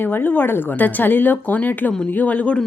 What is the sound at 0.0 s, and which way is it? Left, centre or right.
Speech, left.